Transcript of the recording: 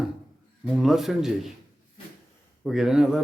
Mumlar sönecek. Bu gelene kadar.